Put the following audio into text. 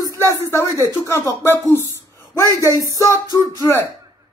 Useless sister wey dey chook am for kpekus, wey dey insult children.